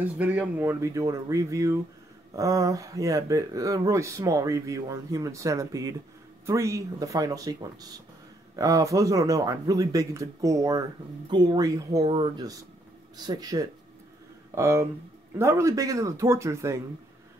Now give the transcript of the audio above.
This video, I'm going to be doing a review, a really small review on Human Centipede 3, the final sequence. For those who don't know, I'm really big into gore, gory horror, just sick shit. Not really big into the torture thing.